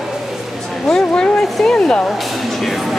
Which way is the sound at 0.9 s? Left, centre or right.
Centre.